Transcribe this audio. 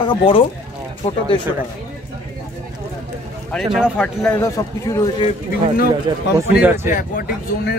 টাকা বড়, ছোট 150 টাকা। আর এছাড়া ফার্টিলাইজার সব কিছু রয়েছে, বিভিন্ন কোম্পানি রয়েছে, অ্যাকোয়াটিক জোনের।